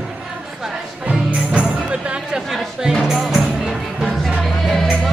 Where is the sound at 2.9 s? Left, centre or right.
Centre.